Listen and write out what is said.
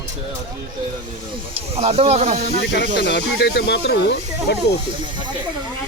ఇది కరెక్ట్ అన్న. అటు ఇటు అయితే మాత్రం పట్టుకోవచ్చు.